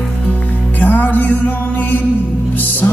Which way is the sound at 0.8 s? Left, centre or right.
Left.